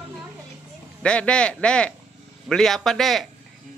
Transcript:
Dek, Dek, Dek. Beli apa, Dek?